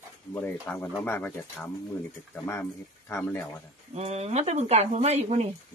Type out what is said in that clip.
บ่ได้ถามกันว่ามา ว่าจะถามมื้อนี้ก็มาเฮ็ดทามันแล้วว่าซั่น มาแต่บึงกาฬพุ้นมาอีกมื้อนี้